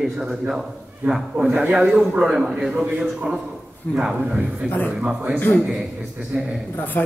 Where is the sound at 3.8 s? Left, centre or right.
Left.